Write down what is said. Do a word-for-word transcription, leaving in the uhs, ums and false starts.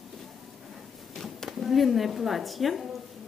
Длинное платье.